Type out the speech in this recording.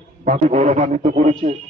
বাকি গৌরবান্বিত করেছে।